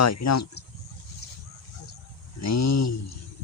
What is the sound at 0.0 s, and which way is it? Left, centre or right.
Speech, left.